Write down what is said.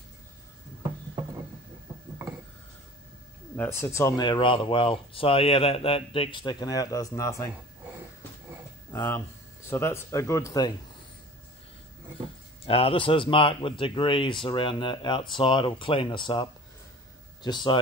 That sits on there rather well. So yeah, that deck sticking out does nothing. So that's a good thing. This is marked with degrees around the outside. I'll clean this up just so